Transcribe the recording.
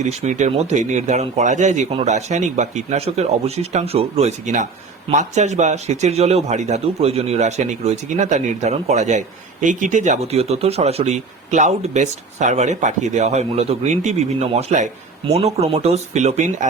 30 মিনিটের মধ্যে নির্ধারণ করা যায় যে কোনো রাসায়নিক বা কীটনাশকের অবশিষ্টাংশ রয়েছে কিনা। মাছ চাষ বা সেচের জলেও ভারী ধাতু, প্রয়োজনীয় রাসায়নিক রয়েছে কিনা তা নির্ধারণ করা যায়। এই কিটে যাবতীয় তথ্য সরাসরি ক্লাউড বেসড সার্ভারে পাঠিয়ে দেওয়া হয়। মূলত গ্রিন টি বিভিন্ন মশলায় মনোক্রোমাটোস, ফিলোপিন,